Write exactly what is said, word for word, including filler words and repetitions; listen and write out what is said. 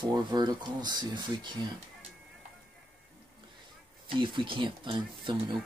Four verticals, see if we can't see if we can't find someone open.